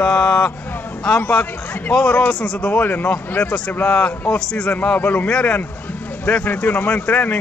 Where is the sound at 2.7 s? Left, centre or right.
Left.